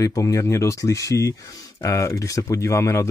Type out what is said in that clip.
Poměrně dost liší. Když se podíváme na